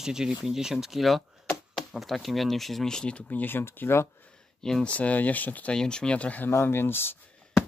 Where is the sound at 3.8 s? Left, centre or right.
Left.